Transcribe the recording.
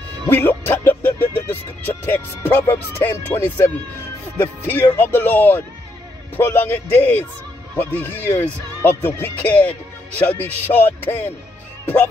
We looked at the scripture text, Proverbs 10:27. The fear of the Lord prolongeth days, but the years of the wicked shall be shortened.